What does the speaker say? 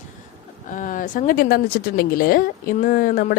സംഗതി എന്താണെന്ന് വെച്ചിട്ടുണ്ടെങ്കിൽ ഇന്ന് നമ്മുടെ